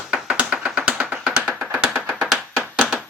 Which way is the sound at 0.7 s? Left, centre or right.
Centre.